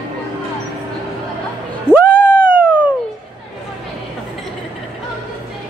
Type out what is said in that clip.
Woo!